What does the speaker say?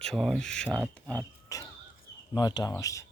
6, 7, 8, 9টা আম আসছে।